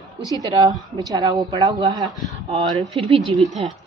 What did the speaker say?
उसी तरह बेचारा वो पड़ा हुआ है और फिर भी जीवित है।